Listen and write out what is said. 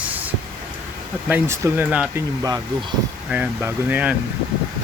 At na-install na natin yung bago. Ayan, bago na yan.